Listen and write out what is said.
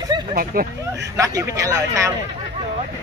Bật lên. Nói chị mới trả lời sao?